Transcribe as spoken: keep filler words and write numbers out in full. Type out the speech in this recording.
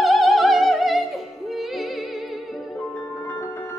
Here.